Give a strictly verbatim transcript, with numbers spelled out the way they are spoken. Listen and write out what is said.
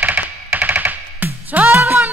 Twelve.